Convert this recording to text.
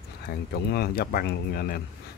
Hàng chuẩn giáp băng luôn nha anh em.